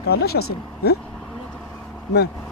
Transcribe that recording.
ካለሽ አስር ምን?